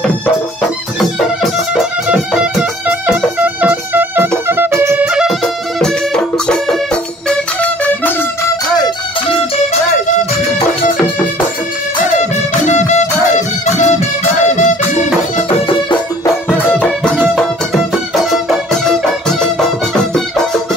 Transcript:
(no speech)